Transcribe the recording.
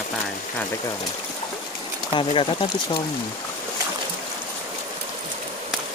ไปผ่านไปก่อน ผ่านไปก่อนครับท่านผู้ชม